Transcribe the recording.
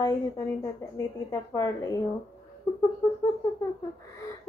Ito ni Tita Pearl, eh.